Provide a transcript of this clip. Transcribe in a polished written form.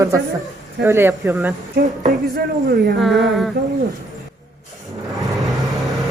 Çorbası. Öyle yapıyorum ben. Çok da güzel olur yani. Harika olur.